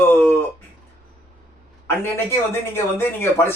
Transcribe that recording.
அன்னன்னைக்கு வந்து நீங்க.